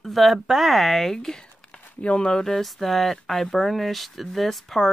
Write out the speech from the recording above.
The bag, you'll notice that I burnished this part.